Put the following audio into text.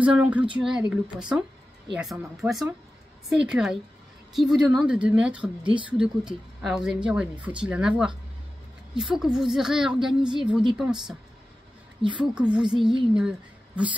Nous allons clôturer avec le poisson, et ascendant poisson, c'est l'écureuil, qui vous demande de mettre des sous de côté. Alors vous allez me dire, ouais, mais faut-il en avoir? Il faut que vous réorganisiez vos dépenses. Il faut que vous ayez une... Vous